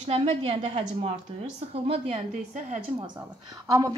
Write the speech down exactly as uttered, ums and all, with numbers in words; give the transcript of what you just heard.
Genişlənmə deyəndə həcm artır, sıxılma deyəndə isə həcm azalır. Amma